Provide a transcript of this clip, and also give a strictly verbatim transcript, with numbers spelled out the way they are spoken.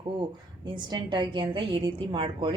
ಇನ್ಸ್ಟೆಂಟಾಗಿ ಅಂದರೆ ಈ ರೀತಿ ಮಾಡ್ಕೊಳ್ಳಿ.